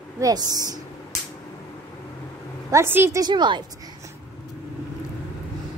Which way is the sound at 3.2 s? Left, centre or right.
Right.